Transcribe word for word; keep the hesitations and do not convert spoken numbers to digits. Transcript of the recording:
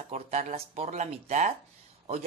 A cortarlas por la mitad o ya.